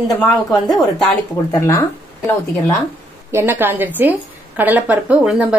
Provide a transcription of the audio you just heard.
இந்த மாவுக்கு வந்து ஒரு தாளிப்பு கொடுத்துடலாம். எண்ணெய் ஊற்றிக்கிடலாம். எண்ணெய் காஞ்சிருச்சு. கடலைப்பருப்பு, உளுந்தம்பருப்பு.